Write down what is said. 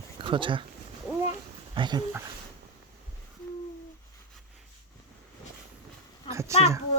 코 자. 네. 아이고, 이뻐라. 같이 자.